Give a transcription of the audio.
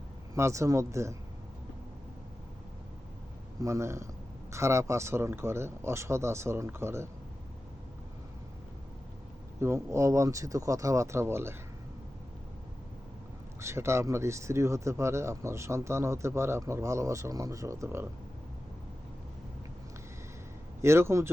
মাঝে মধ্যে মানে খারাপ আচরণ করে, অসৎ আচরণ করে এবং অবাঞ্ছিত কথাবার্তা বলে। সেটা আপনার স্ত্রী হতে পারে, আপনার সন্তান হতে পারে, আপনার ভালোবাসার মানুষ হতে পারে। এরকম।